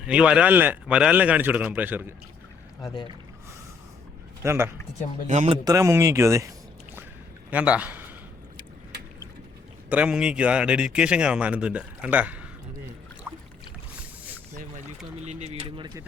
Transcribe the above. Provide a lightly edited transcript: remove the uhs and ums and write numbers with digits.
എനിക്ക് വരാലിനെ കാണിച്ചു കൊടുക്കണം പ്രേക്ഷകർക്ക്. അതെ. കണ്ട, നമ്മൾ ഇത്രയും മുങ്ങിക്കും. അതെ, കണ്ടാ, ഇത്രയും മുങ്ങിക്കും. ആ ഡെഡിക്കേഷൻ കാണണം അനന്തിന്റെ, കണ്ടാ. അതെ, മജു ഫാമിലിന്റെ വീടും കൂടെ.